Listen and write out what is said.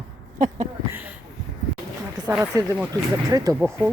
Так, зараз ідемо, тут закрито, бо холодно.